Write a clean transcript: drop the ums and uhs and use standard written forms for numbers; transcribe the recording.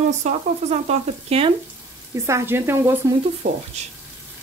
Só que eu vou fazer uma torta pequena e sardinha tem um gosto muito forte.